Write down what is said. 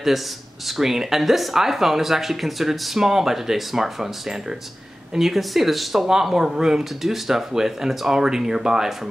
This screen, and this iPhone is actually considered small by today's smartphone standards. And you can see there's just a lot more room to do stuff with, and it's already nearby for